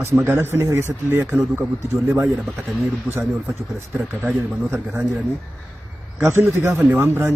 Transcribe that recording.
As magaalaa Finfinnee kana keessatti illee akkan oduu qabutti ijoollee baay'eedha baqatanii lubbuu isaanii oolfachuuf kan asitti rakkataa jiran, barnoota argataa jiranii. Gaaffiin nuti gaafanne waan biraan.